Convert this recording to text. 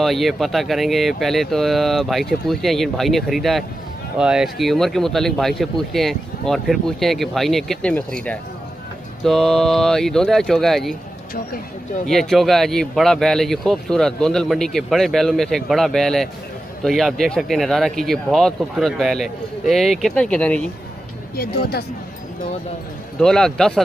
ये पता करेंगे। पहले तो भाई से पूछते हैं जिन भाई ने ख़रीदा है, और इसकी उम्र के मुतालिक भाई से पूछते हैं और फिर पूछते हैं कि भाई ने कितने में ख़रीदा है। तो ये दोंदा है चौगा है जी? चौके। ये चौगा है जी, बड़ा बैल है जी, खूबसूरत। गोंदल मंडी के बड़े बैलों में से एक बड़ा बैल है। तो ये आप देख सकते हैं, नज़ारा कीजिए, बहुत खूबसूरत बैल है। ये कितना कितना है जी? ये 2.10। 2,10,000।